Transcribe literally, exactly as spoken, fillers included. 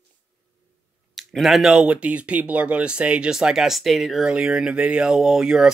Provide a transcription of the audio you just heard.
And I know what these people are gonna say, just like I stated earlier in the video, oh, you're a